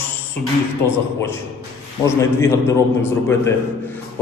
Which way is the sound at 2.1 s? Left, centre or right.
Centre.